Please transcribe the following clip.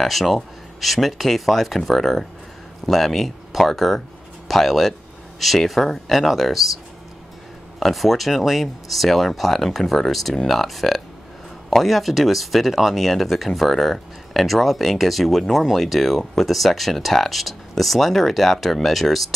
International, Schmidt K5 converter, Lamy, Parker, Pilot, Sheaffer, and others. Unfortunately, Sailor and Platinum converters do not fit. All you have to do is fit it on the end of the converter and draw up ink as you would normally do with the section attached. The slender adapter measures